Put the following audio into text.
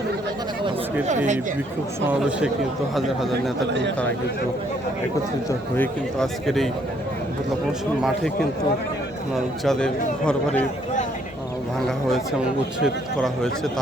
আজকের এই বিক্ষোভ সমাবেশে কিন্তু হাজার হাজার নেতাকর্মী তারা কিন্তু একত্রিত হয়ে কিন্তু আজকের এই উপজেলা প্রশাসন মাঠে কিন্তু যাদের ঘরবাড়ি ভাঙা হয়েছে এবং উচ্ছেদ করা হয়েছে।